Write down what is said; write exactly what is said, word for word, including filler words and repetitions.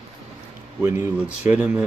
When you legitimately